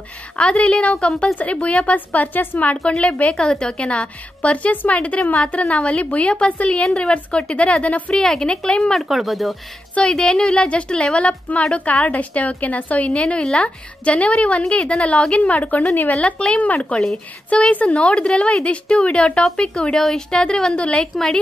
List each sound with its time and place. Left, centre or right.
0.4 s a woman's voice: left
2.0 s a woman's voice: left; by 8.9 s centre
9.1 s speech: centre
9.9 s a woman's voice: centre; by 16.2 s left
16.2 s a woman's voice: left